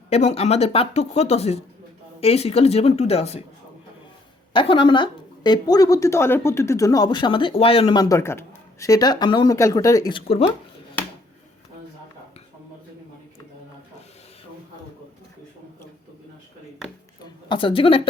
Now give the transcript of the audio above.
এবং আমাদের পার্থক্য কত আছে? H equal 0.2 দেওয়া আছে। এখন আমরা এই পরিবর্তিত অয়েলের পদ্ধতির জন্য অবশ্যই আমাদের ওয়াই এর মান দরকার, সেটা আমরা অন্য ক্যালকুলেটার ইউজ করবো। আচ্ছা, যে কোনো একটা।